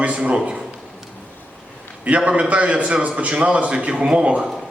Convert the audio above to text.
8 років. І я пам'ятаю, як все розпочиналося, в яких умовах.